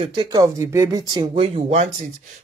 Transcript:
Take care of the baby thing where you want it.